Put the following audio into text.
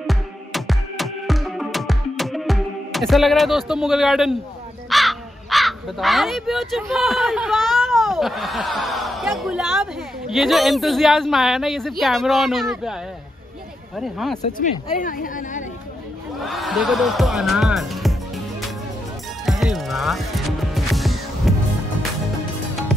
ऐसा लग रहा है दोस्तों मुगल गार्डन। बताओ। Very beautiful, wow, क्या गुलाब है। ये जो एंथुसियाज्म आया ना, ये सिर्फ कैमरा ऑन होने पे आया है। अरे हाँ सच में। अरे हाँ, यहाँ अनार है। देखो दोस्तों अनार। अरे वाह।